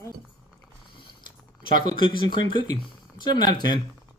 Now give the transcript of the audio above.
Chocolate cookies and cream cookie. 7 out of 10.